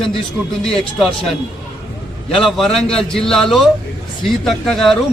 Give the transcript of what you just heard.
తీసుకుంటుంది ఎక్స్టార్షన్. ఇలా వరంగల్ జిల్లాలో సీతక్క గారు.